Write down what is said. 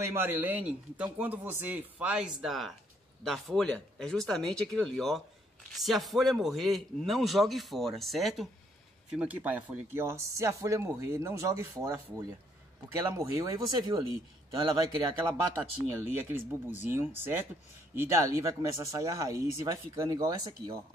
Aí, Marilene, então quando você faz da folha, é justamente aquilo ali, ó. Se a folha morrer, não jogue fora, certo? Filma aqui, pai, a folha aqui, ó. Se a folha morrer, não jogue fora a folha, porque ela morreu, aí você viu ali. Então ela vai criar aquela batatinha ali, aqueles bubuzinhos, certo? E dali vai começar a sair a raiz e vai ficando igual essa aqui, ó.